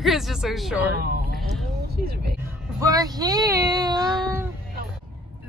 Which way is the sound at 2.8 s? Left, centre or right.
Centre.